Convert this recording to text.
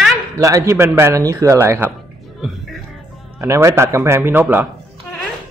และไอ้ที่แบนๆอันนี้คืออะไรครับ อันนั้นไว้ตัดกำแพงพี่นพเหรอ?